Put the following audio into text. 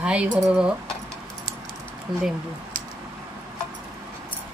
ଭାଇ ଘରର ଲେମ୍ବୁ।